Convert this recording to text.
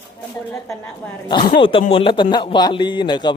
ตำบลรัตนวารี เอ้าตำบลรัตนวารีนะครับ